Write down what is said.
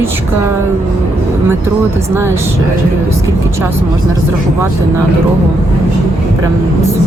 Річка, метро, ти знаєш, скільки часу можна розрахувати на дорогу прям.